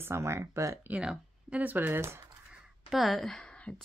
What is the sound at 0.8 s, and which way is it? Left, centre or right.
Speech, centre.